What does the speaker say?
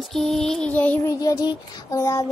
की यही वीडियो थी। अगर आप।